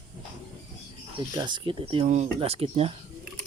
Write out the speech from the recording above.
Head gasket, ito yung gasket niya.